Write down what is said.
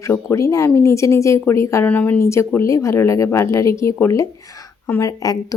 করি না, আমি নিজে নিজেই করি, কারণ আমার নিজে করলেই ভালো লাগে। পার্লারে গিয়ে করলে আমার একদম।